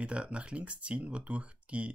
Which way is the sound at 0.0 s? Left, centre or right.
Right.